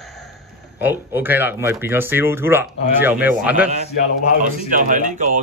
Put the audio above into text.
好，OK 啦，咁咪變咗 Zero Two 啦。之後咩玩咧？試下老貓。頭先就係呢個。